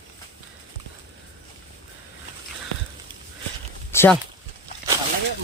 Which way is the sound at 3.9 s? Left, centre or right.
Centre.